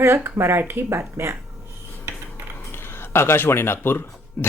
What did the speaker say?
ठळक मराठी बातम्या. आकाशवाणी नागपूर.